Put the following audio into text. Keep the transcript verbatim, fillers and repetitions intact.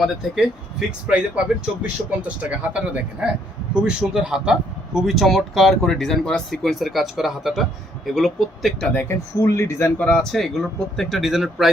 আমাদের থেকে ফিক্সড প্রাইসে পাবেন চব্বিশশো পঞ্চাশ টাকা। হাতাটা দেখেন, হ্যাঁ, খুবই সুন্দর হাতা, খুবই চমৎকার করে ডিজাইন করা, সিকোয়েন্সের কাজ করা হাতাটা। এগুলো প্রত্যেকটা দেখেন ফুললি ডিজাইন করা আছে। এগুলোর প্রত্যেকটা ডিজাইনের প্রাইস।